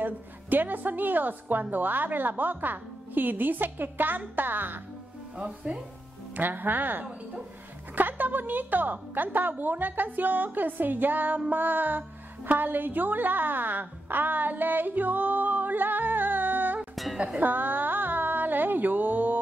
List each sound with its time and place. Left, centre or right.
0.0 s a woman's voice: right
6.3 s a woman's voice: right
16.9 s music: centre
17.4 s a sound: right